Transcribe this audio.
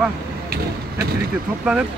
Hep birlikte toplanıp.